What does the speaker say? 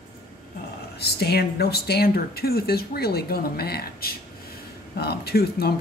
No standard tooth is really going to match tooth number.